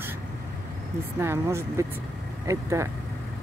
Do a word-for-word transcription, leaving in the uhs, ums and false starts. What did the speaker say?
Не знаю, может быть, это